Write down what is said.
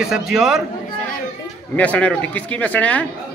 सब्जी और मेसणे रोटी। किसकी मेसणे है?